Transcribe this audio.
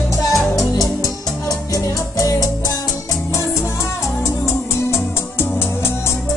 Aunque me afecta la salud.